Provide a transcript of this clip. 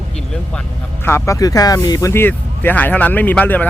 กลิ่นเรื่องควันครับ ครับ ก็คือแค่มีพื้นที่เสียหายเท่านั้นไม่มีบ้านเรือน